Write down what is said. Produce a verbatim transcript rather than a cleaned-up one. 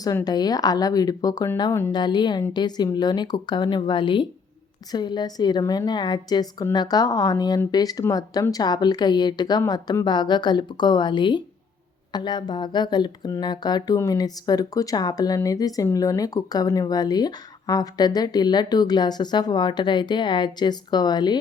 ఉంటాయి. అలా విడిపోకుండా ఉండాలి అంటే సిమ్లోనే కుక్ అవనివ్వాలి. సో ఇలా సీరమైన యాడ్ చేసుకున్నాక ఆనియన్ పేస్ట్ మొత్తం చేపలకి అయ్యేట్టుగా మొత్తం బాగా కలుపుకోవాలి. అలా బాగా కలుపుకున్నాక టూ మినిట్స్ వరకు చేపలు అనేది సిమ్లోనే కుక్ అవనివ్వాలి. ఆఫ్టర్ that ఇలా two glasses of water అయితే యాడ్ చేసుకోవాలి.